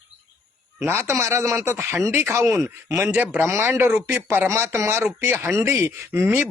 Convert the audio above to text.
नाथ महाराज म्हणतात, हंडी खाऊन म्हणजे ब्रह्मांड रूपी परमात्मा रूपी हंडी मी.